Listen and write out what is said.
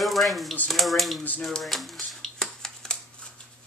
No rings, no rings, no rings.